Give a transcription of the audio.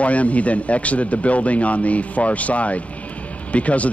He then exited the building on the far side. Because of